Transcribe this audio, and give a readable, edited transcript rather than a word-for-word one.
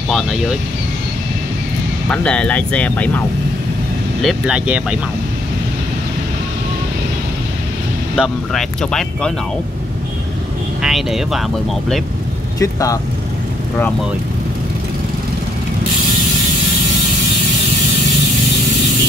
Bon ở dưới. Bánh đề laser 7 màu, clip laser 7 màu. Đầm rẹt cho bát cối nổ, 2 đĩa và 11 clip. Twitter R10.